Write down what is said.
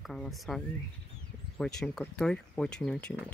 Колоссальный. Очень крутой. Очень-очень-очень.